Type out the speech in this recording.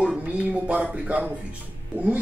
Mínimo para aplicar um visto. No